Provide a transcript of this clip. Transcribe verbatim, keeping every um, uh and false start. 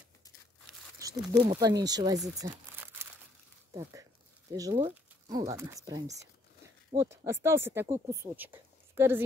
Чтоб дома поменьше возиться. Так, тяжело? Ну ладно, справимся. Вот, остался такой кусочек в корзине.